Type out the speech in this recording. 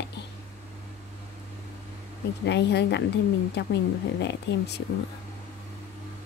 Cái này hơi ngắn thì mình chắc mình phải vẽ thêm xíu nữa.